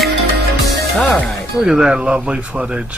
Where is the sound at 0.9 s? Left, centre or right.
Centre.